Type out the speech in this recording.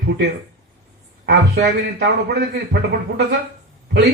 फुटेर। आप सोयाबीन तावडो पडे कधी फटफट फुटच फळी।